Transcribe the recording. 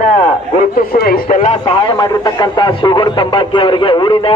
ಗುರುತಿಸಿ ಇಷ್ಟೆಲ್ಲಾ ಸಹಾಯ ಮಾಡಿರ್ತಕ್ಕಂತ ಶಿವಗೌಡ ತಂಬಾಕಿ ಅವರಿಗೆ ಊರಿನ.